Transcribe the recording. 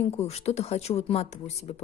Что-то хочу вот матовую себе.